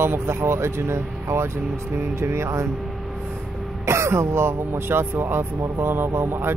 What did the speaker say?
اللهم اقض حوائجنا، حوائج المسلمين جميعا. اللهم شافي وعافي مرضانا. اللهم.